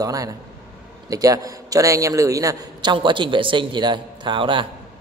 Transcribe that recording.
Gió này này, được chưa? Cho nên anh em lưu ý là trong quá trình vệ sinh thì đây, tháo ra.